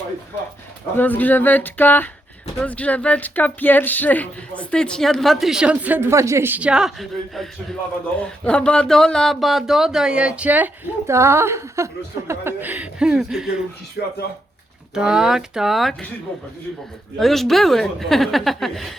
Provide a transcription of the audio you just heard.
Rozgrzeweczka, rozgrzeweczka 1 stycznia 2020. Tańczymy labado, Labado, labado dajecie. Tak, rozciąganie, wszystkie kierunki świata. Tak. 10 bombek, 10 bombek. A już były.